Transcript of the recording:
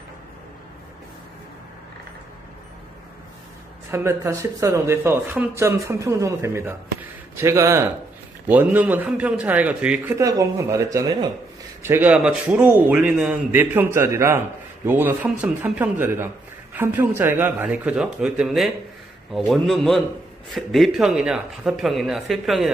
3m 14 정도에서 3.3평 정도 됩니다. 제가 원룸은 한 평 차이가 되게 크다고 항상 말했잖아요. 제가 아마 주로 올리는 4평짜리랑 요거는 3.3평짜리랑 한 평 차이가 많이 크죠. 그렇기 때문에 원룸은 4평이냐 5평이냐 3평이냐.